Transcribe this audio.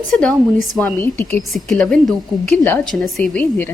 ಸಂಸದ ಮುನಿಸ್ವಾಮಿ ಟಿಕೆಟ್ ಸಿಕ್ಕಿಲ್ಲವೆಂದು ಕುಗ್ಗಿಲ್ಲ, ಜನಸೇವೆ.